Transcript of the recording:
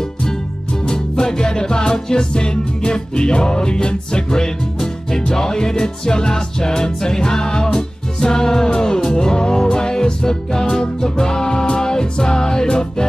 Forget about your sin, give the audience a grin. Enjoy it, it's your last chance anyhow. So always look on the bright side of the